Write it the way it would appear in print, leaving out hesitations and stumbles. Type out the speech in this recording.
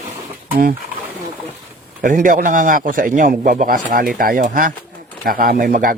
Pero hindi ako nangangako sa inyo, magbabaka sakali tayo, ha? Naka may magagawa.